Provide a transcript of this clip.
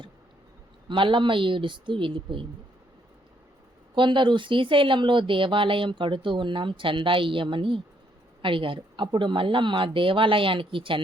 మల్లమ్మ ఏడుస్తూ వెళ్ళిపోయింది. కొందరు శ్రీశైలంలో దేవాలయం కడుతూ ఉన్నాం, చందా ఇయ్యమని అడిగారు. అప్పుడు మల్లమ్మ దేవాలయానికి చందా.